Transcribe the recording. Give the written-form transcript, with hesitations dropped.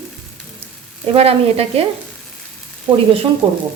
এবার আমি এটাকে পরিবেশন করব।